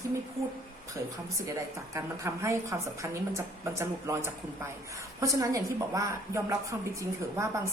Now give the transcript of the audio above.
ที่ไม่พูดเผยความรู้สึกใดๆจากกัน มันทำให้ความสัมพันธ์นี้มันจะหลุดลอยจากคุณไป เพราะฉะนั้นอย่างที่บอกว่ายอมรับความเป็นจริงเถอะว่าบาง